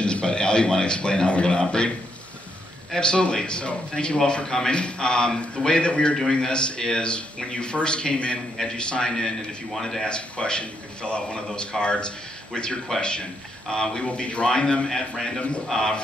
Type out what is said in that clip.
But Al, you want to explain how we're going to operate? Absolutely. So thank you all for coming. The way that we are doing this is when you first came in, we had you sign in, and if you wanted to ask a question, you could fill out one of those cards with your question. We will be drawing them at random.